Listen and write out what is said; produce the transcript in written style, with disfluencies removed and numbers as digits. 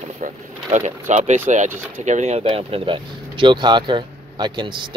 Okay, so basically I just took everything out of the bag and put it in the bag. Joe Cocker, I can.